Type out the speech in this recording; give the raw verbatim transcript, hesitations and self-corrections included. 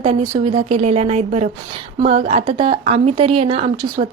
त्यांनी सुविधा केलेल्या नाहीत बरं. मग आता तर आम्ही तरी आहे ना आमची स्वतः.